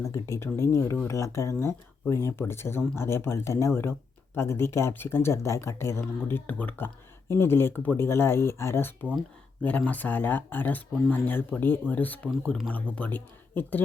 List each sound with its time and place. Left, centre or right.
0.0 s speech: left
9.6 s speech: centre